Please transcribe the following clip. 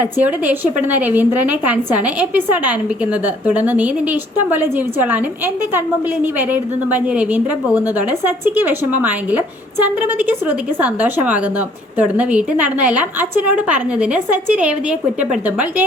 സച്ചിയോട് ദേഷ്യപ്പെടുന്ന രവീന്ദ്രനെ കാണിച്ചാണ് എപ്പിസോഡ് ആരംഭിക്കുന്നത്. തുടർന്ന് നീ നിന്റെ ഇഷ്ടം പോലെ ജീവിച്ചോളാനും എന്റെ കൺമുമ്പിൽ ഇനി വരരുതെന്നും പറഞ്ഞ് രവീന്ദ്രൻ പോകുന്നതോടെ സച്ചിക്ക് വിഷമമായെങ്കിലും ചന്ദ്രമതിക്ക് ശ്രുതിക്ക് സന്തോഷമാകുന്നു. തുടർന്ന് വീട്ടിൽ നടന്നതെല്ലാം അച്ഛനോട് പറഞ്ഞതിന് സച്ചി രേവതിയെ കുറ്റപ്പെടുത്തുമ്പോൾ